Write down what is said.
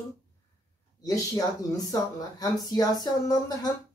Yaşayan insanlar hem siyasi anlamda hem